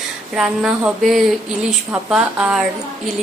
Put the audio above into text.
রান্না হবে ইলিশ ভাপা আর ইলিশ।